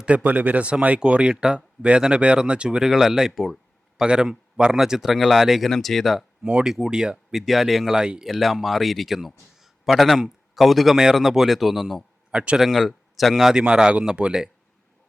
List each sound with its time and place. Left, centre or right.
0.0 s speech: right; by 4.0 s centre
4.0 s a man's voice: centre
6.4 s speech: right
6.7 s speech: centre
7.4 s a man's voice: centre
8.0 s speech: centre
8.3 s a man's voice: centre
12.3 s speech: right
12.5 s a man's voice: centre
13.5 s speech: centre